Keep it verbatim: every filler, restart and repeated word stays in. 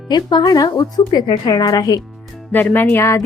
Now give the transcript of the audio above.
हे पाहणं उत्सुकतेचं ठरणार आहे. दरम्यान याआधी.